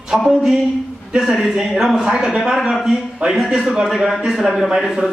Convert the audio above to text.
छपाउँथेँ त्यसरी चाहिँ, र म साइकल व्यापार गर्थेँ होइन। त्यस्तो गर्दै गएँ। त्यस बेला मेरो माइलो छोरो।